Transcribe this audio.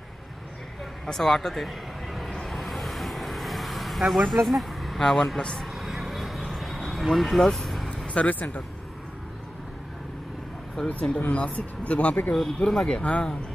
असं वाटत आहे. काय, वन प्लस ना? हा, one plus. One plus. Service centre. Service centre Nashik, वहाँ पे तुरंत आ गया. हाँ.